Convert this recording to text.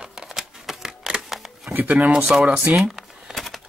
Aquí tenemos ahora sí.